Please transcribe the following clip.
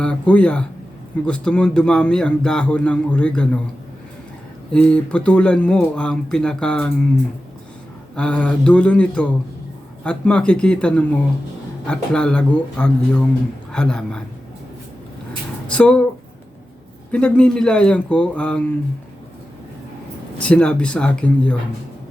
Kuya, kung gusto mong dumami ang dahon ng oregano, putulan mo ang pinakang dulo nito at makikita na mo at lalago ang iyong halaman. So, pinagninilayan ko ang sinabi sa akin iyon.